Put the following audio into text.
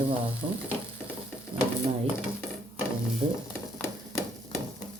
ഭാഗവും നന്നായി വെന്ത്.